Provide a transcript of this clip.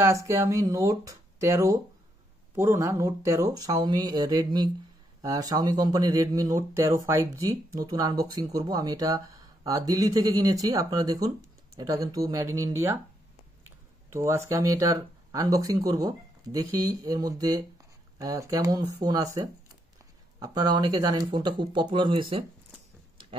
আজকে আমি note 13 pro না, নোট 13 Xiaomi কোম্পানির Redmi note 13 5G নতুন আনবক্সিং করব। আমি এটা দিল্লি থেকে কিনেছি, আপনারা দেখুন এটা কিন্তু মেড ইন ইন্ডিয়া। তো আজকে আমি এটার আনবক্সিং করব, দেখি এর মধ্যে কেমন ফোন আছে। আপনারা অনেকে জানেন ফোনটা খুব পপুলার হয়েছে।